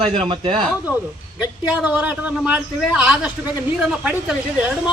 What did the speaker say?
ಇದ್ದೀರಾ ಮತ್ತೆ? ಹೌದೌದು, ಗಟ್ಟಿಯಾದ ಹೋರಾಟವನ್ನು ಮಾಡ್ತೇವೆ. ಆದಷ್ಟು ಬೇಗ ನೀರನ್ನು ಪಡಿತೇವೆ. ಇದು ಎರಡು.